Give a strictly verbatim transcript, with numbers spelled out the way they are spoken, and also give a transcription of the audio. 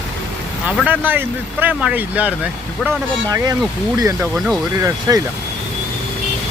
അവിടെ എന്നാ ഇന്ന് ഇത്രയും മഴ ഇല്ലായിരുന്നേ. ഇവിടെ വന്നപ്പോൾ മഴയങ്ങ് കൂടി. എന്റെ പൊന്നോ, ഒരു രക്ഷയില്ല.